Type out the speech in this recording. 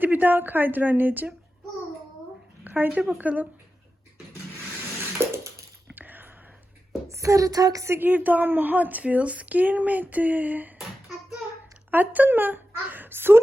Bir daha kaydır anneciğim. Kaydır bakalım. Sarı taksi girdi ama Hot Wheels girmedi. Attın mı? Son.